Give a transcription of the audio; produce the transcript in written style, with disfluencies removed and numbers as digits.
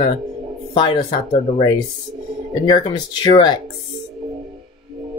Fight us after the race. And here comes Truex.